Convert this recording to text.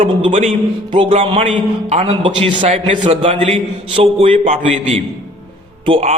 મંત્રમુગ્ધ બની પ્રોગ્રામ માણી આનંદ બક્ષી સાહેબને શ્રદ્ધાંજલિ સૌ કોઈએ પાઠવી હતી. તો આ.